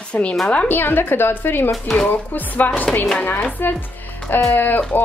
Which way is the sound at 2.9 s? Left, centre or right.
Centre.